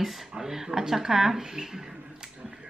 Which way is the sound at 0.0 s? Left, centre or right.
Centre.